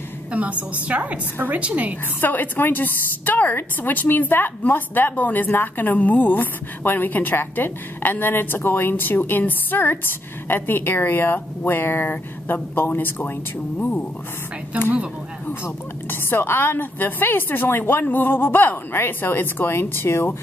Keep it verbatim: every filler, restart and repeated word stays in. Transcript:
The muscle starts, originates. So it's going to start, which means that must that bone is not gonna move when we contract it, and then it's going to insert at the area where the bone is going to move. Right, the movable end. Movable end. So on the face, there's only one movable bone, right? So it's going to